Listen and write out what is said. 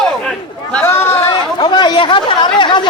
ও ভাই, 1000, আরে 1000।